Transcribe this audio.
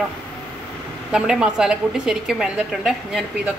നമ്മുടെ മസാലക്കൂട്ട് ശരിക്കും വെന്തിട്ടുണ്ട്. ഞാനിപ്പോൾ ഇതൊക്കെ